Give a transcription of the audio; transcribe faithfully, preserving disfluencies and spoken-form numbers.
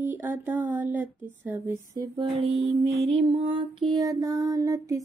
अदालत सबसे बड़ी, मेरी माँ की अदालत।